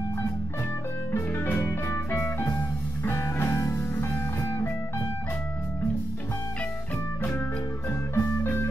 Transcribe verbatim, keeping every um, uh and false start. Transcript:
(no speech)